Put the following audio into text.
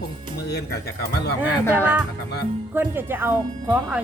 มืออื่นก็จะเข้ามาร่วมงาน แต่ว่า นะครับเนาะ คนก็จะเอาของเอา